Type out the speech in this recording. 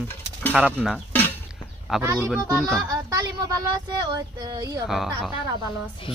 খারাপ না। আবার বলবেন কোন কাম? তালিমও ভালো আছে, ওই ইয়ে হ্যাঁ। তারা ভালো আছে।